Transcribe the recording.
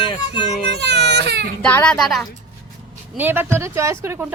130। দাঁড়া দাঁড়া, নে এবার তোদের চয়েস করে কোনটা।